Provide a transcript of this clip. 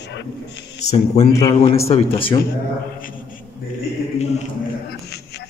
¿Se encuentra algo en esta habitación?